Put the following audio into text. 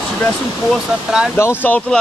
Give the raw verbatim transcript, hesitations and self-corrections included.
Se tivesse um poço atrás, Dá um salto lá.